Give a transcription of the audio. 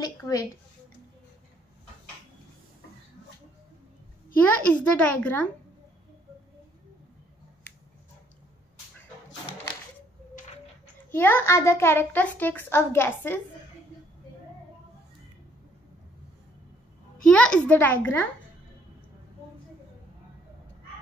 Liquid. Here is the diagram. Here are the characteristics of gases. Here is the diagram.